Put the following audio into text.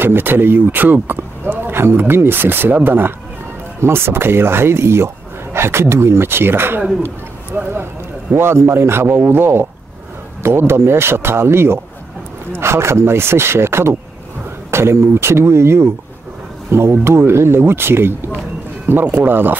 Matalayow joog, ha murginin silsiladana, mansabkay lahayd iyo ha ka duwin majiiraha. Waad marin habowdoo doodda meesha taalliyo halkaad marisay sheekadu kala mawjad weeyoo, mawduucii lagu jiray mar qudhaada.